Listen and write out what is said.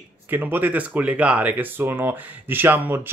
che non potete scollegare, che sono, diciamo,